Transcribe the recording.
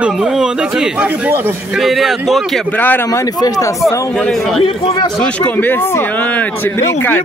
Mundo aqui. Vereador quebrar a manifestação dos comerciantes. Brincadeira.